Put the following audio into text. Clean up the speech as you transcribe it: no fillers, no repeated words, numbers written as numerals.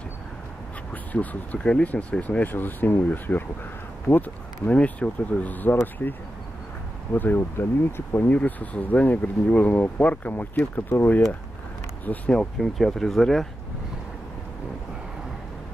Спустился, тут такая лестница есть, но я сейчас засниму ее сверху. Вот на месте вот этой зарослей, в этой вот долинке планируется создание грандиозного парка, макет которого я заснял в кинотеатре «Заря».